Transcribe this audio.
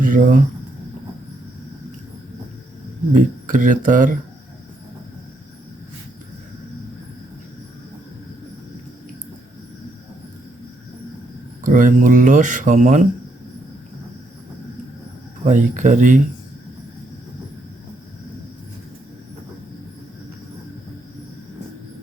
বিক্রেতার ক্রয়মূল্য সমান পাইকারি।